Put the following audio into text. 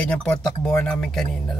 Ganyan po takbuhan namin kanina.